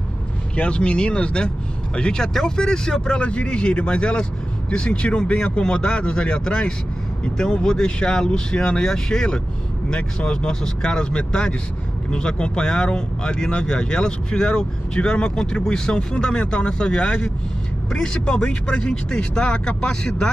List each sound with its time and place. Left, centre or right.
0.6 s speech: left